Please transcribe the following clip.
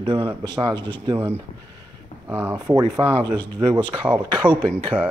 Doing it besides just doing 45s is to do what's called a coping cut.